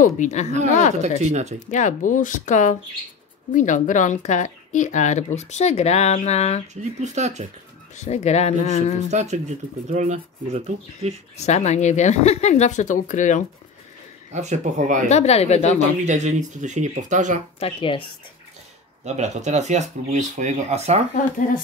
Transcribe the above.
Rubin, aha. No, ale to tak czy inaczej. Jabłuszko, winogronka i arbuz. Przegrana. Czyli pustaczek. Przegrana. Pierwszy pustaczek, gdzie tu kontrolne? Może tu gdzieś? Sama nie wiem. Zawsze to ukryją. Zawsze pochowają. Dobra, ale wiadomo. To tak widać, że nic tutaj się nie powtarza. Tak jest. Dobra, to teraz ja spróbuję swojego asa. O, teraz.